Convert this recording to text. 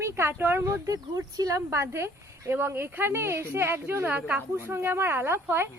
আমি কাটোয়ার মধ্যে ঘুরছিলাম বাঁধে এবং এখানে এসে একজন কাকুর সঙ্গে আমার আলাপ হয়।